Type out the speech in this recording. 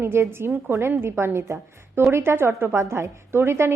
নিজের জিম খোলেন দীপান্বিতা। তরিতা চট্টোপাধ্যায়। তরিতা।